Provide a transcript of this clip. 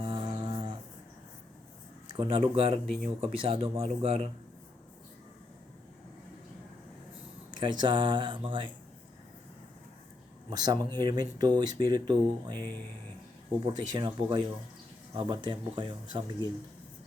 Kung na lugar, hindi nyo kabisado mga lugar. Kahit sa mga masamang elemento, espiritu, ay puproteksyonan po kayo, mabantayan po kayo San Miguel.